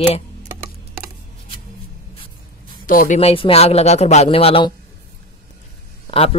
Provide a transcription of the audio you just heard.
है। तो अभी मैं इसमें आग लगाकर भागने वाला हूँ। आप।